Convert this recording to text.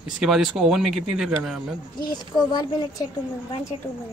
इसके बाद इसको ओवन में कितनी देर करना है हमें? जी, इसको 1 मिनट से 2 मिनट, 1 से 2 मिनट।